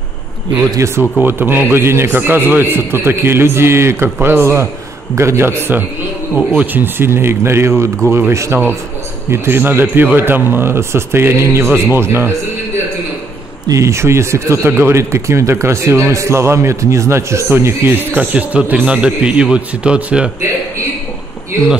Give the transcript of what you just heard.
И вот если у кого-то много денег оказывается, то такие люди, как правило, гордятся, очень сильно игнорируют гуру вайшнавов. И тринадапи в этом состоянии невозможно. И еще если кто-то говорит какими-то красивыми словами, это не значит, что у них есть качество тринадапи. И вот ситуация.